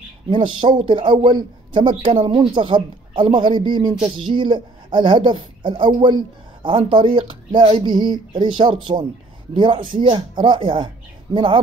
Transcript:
من الشوط الأول تمكن المنتخب المغربي من تسجيل الهدف الأول عن طريق لاعبه ريشاردسون برأسية رائعة من عرض.